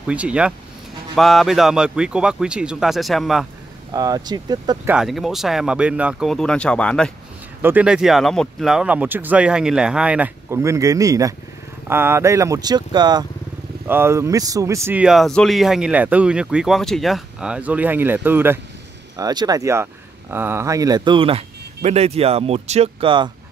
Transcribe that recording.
Quý chị nhé. Và bây giờ mời quý cô bác quý chị chúng ta sẽ xem chi tiết tất cả những cái mẫu xe mà bên Công Auto đang chào bán đây. Đầu tiên đây thì nó là một chiếc dây 2002 này, còn nguyên ghế nỉ này. Đây là một chiếc Mitsubishi Jolie 2004 như quý cô bác quý chị nhé. Jolie 2004 đây. Chiếc này thì 2004 này. Bên đây thì một chiếc